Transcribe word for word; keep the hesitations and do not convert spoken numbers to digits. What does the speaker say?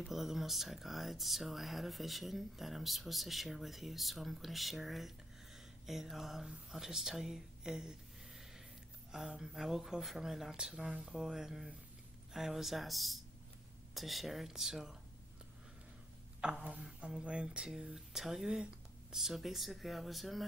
People of the Most High God. So I had a vision that I'm supposed to share with you, so I'm going to share it. And um, I'll just tell you it. Um, I will quote from it not too long ago, and I was asked to share it, so um, I'm going to tell you it. So basically, I was in my